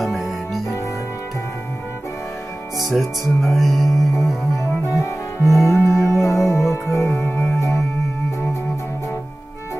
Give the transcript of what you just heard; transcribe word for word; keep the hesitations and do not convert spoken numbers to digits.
めに泣いてる。切ない胸はわかるまい。